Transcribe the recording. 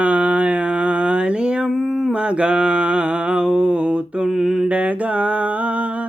అమ్మగా అవుతుండగా.